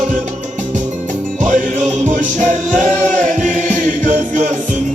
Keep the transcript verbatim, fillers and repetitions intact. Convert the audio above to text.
Ayrılmış elleri göz gözüm.